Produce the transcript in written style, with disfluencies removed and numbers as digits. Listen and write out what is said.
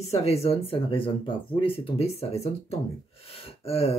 Ça résonne, ça ne résonne pas, vous laissez tomber, ça résonne, tant mieux.